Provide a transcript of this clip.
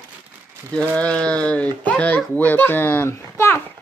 Yay, cake whipping. Dad.